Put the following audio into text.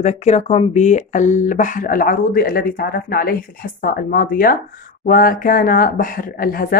أذكركم بالبحر العروضي الذي تعرفنا عليه في الحصة الماضية، وكان بحر الهزل.